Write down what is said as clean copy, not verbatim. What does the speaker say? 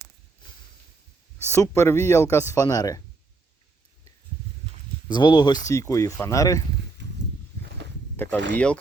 Супер віялка з фанери. З вологостійкої фанери. Така віялка.